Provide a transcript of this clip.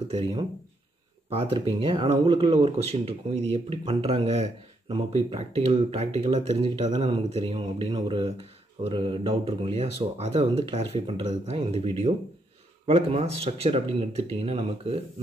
தெரியும், பார்த்துருப்பீங்க. ஆனால் உங்களுக்குள்ள ஒரு கொஸ்டின் இருக்கும், இது எப்படி பண்ணுறாங்க, நம்ம போய் ப்ராக்டிக்கலாக தெரிஞ்சுக்கிட்டால் தானே நமக்கு தெரியும் அப்படின்னு ஒரு டவுட் இருக்கும் இல்லையா? ஸோ அதை வந்து கிளாரிஃபை பண்ணுறதுக்கு தான் இந்த வீடியோ. வழக்கமாக ஸ்ட்ரக்சர் அப்படின்னு எடுத்துக்கிட்டிங்கன்னா நமக்கு